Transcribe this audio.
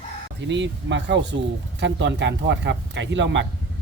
ทีนี้มาเข้าสู่ขั้นตอนการทอดครับ ไก่ที่เราหมัก